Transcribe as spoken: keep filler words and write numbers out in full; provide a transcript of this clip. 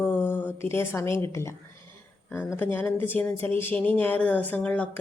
തീരെ സമയം കിട്ടില്ല. അപ്പം ഞാൻ എന്ത് ചെയ്യുന്നത് വെച്ചാൽ ഈ ശനി ഞായർ ദിവസങ്ങളിലൊക്കെ.